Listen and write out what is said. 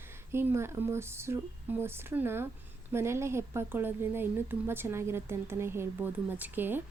ಈ ಮೊಸರನ್ನ ಮನೆಯಲ್ಲೇ ಹೆಪ್ಪಾಕೊಳ್ಳೋದ್ರಿಂದ ಇನ್ನೂ ತುಂಬ ಚೆನ್ನಾಗಿರುತ್ತೆ ಅಂತಲೇ ಹೇಳ್ಬೋದು ಮಜ್ಜಿಗೆ.